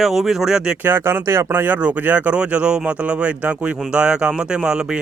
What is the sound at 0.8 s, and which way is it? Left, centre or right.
Speech, right.